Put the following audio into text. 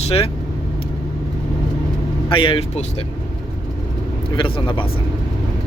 3, a ja już pusty. Wracam na bazę.